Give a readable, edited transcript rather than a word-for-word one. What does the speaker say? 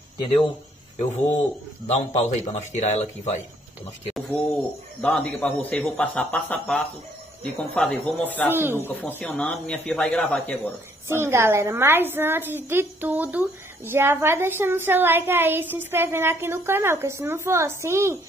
Entendeu? Eu vou dar um pausa aí para nós tirar ela aqui, vai. Eu vou dar uma dica para vocês, vou passar passo a passo de como fazer. Vou mostrar a sinuca funcionando. Minha filha vai gravar aqui agora. Sim, galera, mas antes de tudo, já vai deixando o seu like aí, se inscrevendo aqui no canal, porque se não for assim,